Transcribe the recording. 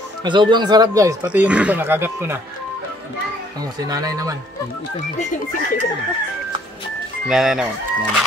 Sobrang sarap guys, pati yung buto nakagat ko na. Oh, si nanay naman. Nanay naman. Nanay.